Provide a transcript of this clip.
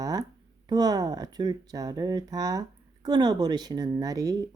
도와줄 자를 다 끊어버리시는 날이.